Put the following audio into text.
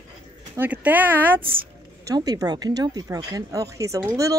Look at that. Don't be broken. Don't be broken. Oh, he's a little